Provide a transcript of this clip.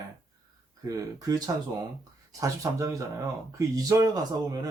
그 찬송 43장이잖아요. 그 2절 가사 보면은.